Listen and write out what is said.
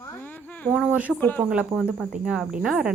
போன வருஷம் பூப்பொங்கல் அப்போ வந்து பார்த்திங்க அப்படின்னா.